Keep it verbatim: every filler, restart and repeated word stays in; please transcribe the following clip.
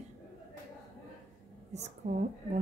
इसको।